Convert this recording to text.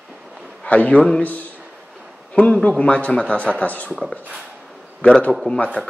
Hayyoonnis hunduu gumaacha mataasaa taasisuu qaba. Gara tokkummaatti akka.